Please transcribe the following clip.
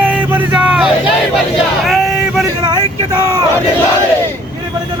జై బలిజ, జై బలిజల ఐక్యత, గిరి బలిజల.